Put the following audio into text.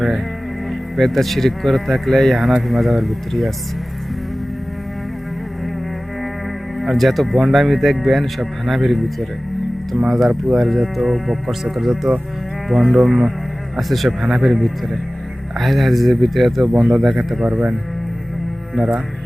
বেদাত শিরিক করে থাকলে এই হানাফি মাযহাবের ভিতরেই আছে। আর যত ভণ্ডামি দেখবেন সব হানাফির ভিতরে, তো মাজার পূজার যত বক্কর চক্কর যত ভণ্ড আছে সব হানাফির ভিতরে। আহলে হাদিসের ভিতরে তো বন্ড দেখাতে পারবেন আপনারা।